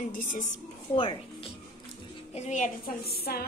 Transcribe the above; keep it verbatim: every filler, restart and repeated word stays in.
And this is pork. Because we added some sauce.